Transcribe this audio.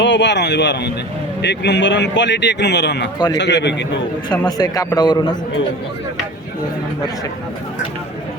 हो, 12मध्ये, 12मध्ये एक नंबर आणि क्वालिटी एक नंबर राहणार. क्वालिटी. सगळ्यापैकी हो. समजतंय कापडावरूनच. हो. एक नंबर सेट.